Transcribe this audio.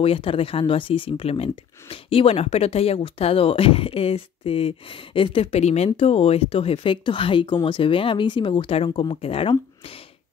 Voy a estar dejando así simplemente. Y bueno, espero te haya gustado este experimento o estos efectos ahí como se ven. A mí sí me gustaron cómo quedaron.